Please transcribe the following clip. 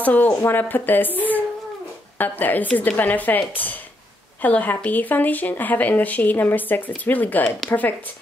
Also want to put this up there. This is the Benefit Hello Happy foundation. I have it in the shade number 6. It's really good. Perfect.